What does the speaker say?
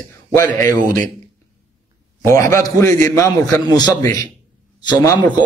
Waad ceebowdeen. Ma waxbaad ku leedihiin maamulkan Muuse Biixi? Soo maamulka.